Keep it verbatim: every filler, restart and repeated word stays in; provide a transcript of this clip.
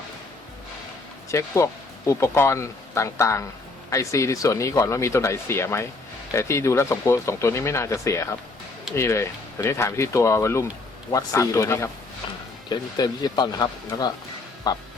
เช็คพวกอุปกรณ์ต่างๆ ไอ ซี ในส่วนนี้ก่อนว่ามีตัวไหนเสียไหม แต่ที่ดูแล้วสองตัวสองตัวนี้ไม่น่าจะเสียครับ นี่เลยตัวนี้ถ่ายไปที่ตัว volume วัด C ตัวนี้ครับ ใช้มิเตอร์ดิจิตอลนะครับ แล้วก็ปรับ